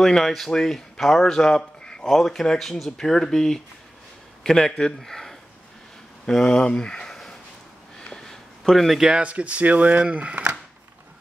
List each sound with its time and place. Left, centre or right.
0.0 s a man's voice: centre
6.2 s speech: centre
7.1 s sniff: centre
8.1 s a sound: centre
9.0 s speech: right